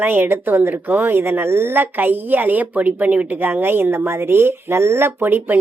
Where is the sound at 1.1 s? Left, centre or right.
Right.